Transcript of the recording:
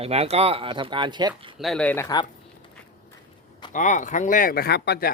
จากนั้นก็ทำการเช็ดได้เลยนะครับ ก็ครั้งแรกนะครับก็จะ